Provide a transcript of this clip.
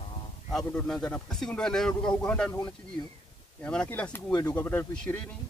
Hapo ndo tunaanza na siku ndo anayotoka huko Honda ndo una chijio. Ya maana kila siku uende ukapata 20,000.